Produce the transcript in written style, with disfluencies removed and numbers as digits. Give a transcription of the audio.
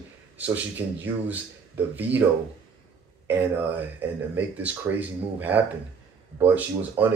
So she can use the veto and make this crazy move happen. But she was